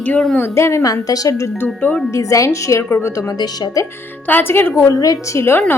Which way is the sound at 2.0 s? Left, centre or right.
Left.